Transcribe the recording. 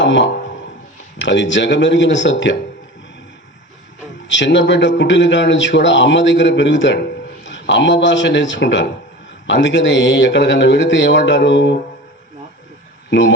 అమ్మ. అది జగమెరిగిన సత్యం. చిన్న బిడ్డ పుట్టిన కాడ నుంచి కూడా అమ్మ దగ్గర పెరుగుతాడు, అమ్మ భాష నేర్చుకుంటారు. అందుకని ఎక్కడికన్నా వెళితే ఏమంటారు? నువ్వు.